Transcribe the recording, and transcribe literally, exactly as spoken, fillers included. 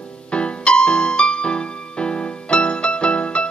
(no speech)